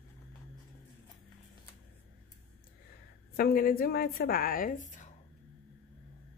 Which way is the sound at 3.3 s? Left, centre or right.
Left.